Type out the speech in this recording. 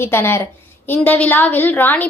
இந்த விழாவில் ராணி.